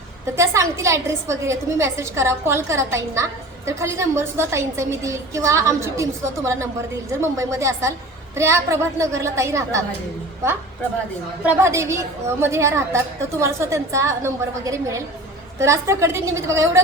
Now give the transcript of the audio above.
तर त्या सांगतील ॲड्रेस वगैरे. तुम्ही मेसेज करा, कॉल करा ताईंना. तर खाली नंबरसुद्धा ताईंचा मी देईल किंवा आमची टीमसुद्धा तुम्हाला नंबर देईल. जर मुंबईमध्ये असाल तर या प्रभातनगरला ताई राहतात वा. प्रभादेवी. प्रभादेवी मध्ये ह्या राहतात, तर तुम्हाला सुद्धा त्यांचा नंबर वगैरे मिळेल. तर आज प्रकट दिन निमित्त बघा एवढं.